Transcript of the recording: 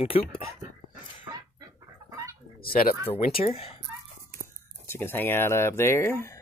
Coop. Set up for winter. Chickens hang out up there.